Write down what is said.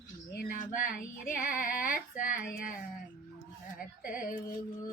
येना बाईऱ्याचा या हात.